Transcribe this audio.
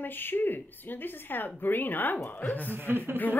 My shoes. You know, this is how green I was.